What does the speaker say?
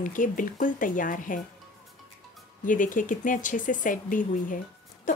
के बिल्कुल तैयार है। ये देखिए कितने अच्छे से सेट भी हुई है। तो।